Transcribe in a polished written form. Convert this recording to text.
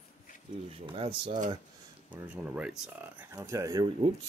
Losers on that side, winners on the right side. Okay, here we, oops.